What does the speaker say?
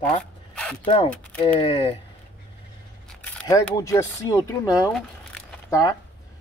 Tá? Então, rega um dia sim, outro não, tá?